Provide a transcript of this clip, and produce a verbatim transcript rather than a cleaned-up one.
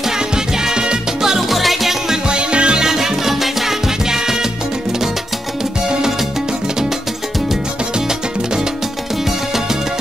Goru kura jeng man way naa la.